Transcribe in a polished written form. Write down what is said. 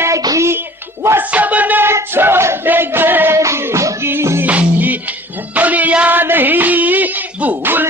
वो सबने छोड़ गई, दुनिया नहीं भूल।